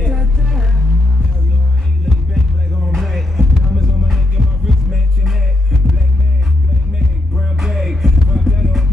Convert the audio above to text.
L-U-R-A, laid back, black on black. Diamonds on my neck and my wrist matching that. Black mask, black mag, brown bag. Pop that on.